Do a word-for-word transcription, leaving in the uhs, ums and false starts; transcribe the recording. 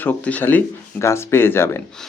শক্তিশালী গাছ পেয়ে যাবেন।